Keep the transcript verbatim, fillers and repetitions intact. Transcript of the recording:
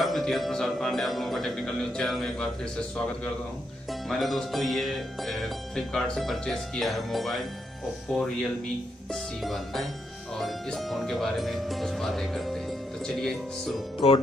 मैं तीरथ प्रसाद पांडे आप लोगों का technical news channel में एक बार फिर से स्वागत करता हूं। मैंने दोस्तों ये फ्लिपकार्ट से परचेस किया है mobile Oppo Realme C one है और इस फोन के बारे में कुछ बातें करते हैं, तो चलिए शुरू।